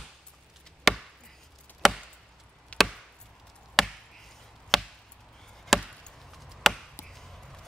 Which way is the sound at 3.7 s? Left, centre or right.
Centre.